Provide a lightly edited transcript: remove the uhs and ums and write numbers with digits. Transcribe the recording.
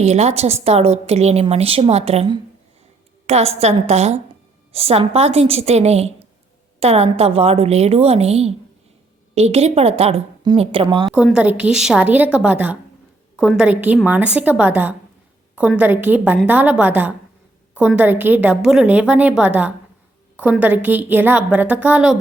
ఎలా చస్తాడో తెలియని మనిషి మాత్రం కాస్తంత సంపాదించితేనే తనంత వాడు లేడు అని ఎగిరిపడతాడు. మిత్రమా, కొందరికి శారీరక బాధ, కొందరికి మానసిక బాధ, కొందరికి బంధాల బాధ, కొందరికి డబ్బులు లేవనే బాధ, కొందరికి ఎలా బ్రతకాలో.